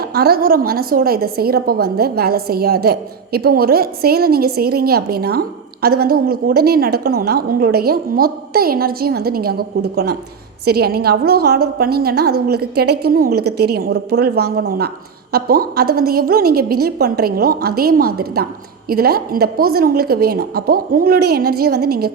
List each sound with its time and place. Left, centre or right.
0.0 s a woman's voice: right